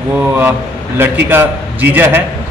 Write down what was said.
वो लड़की का जीजा है।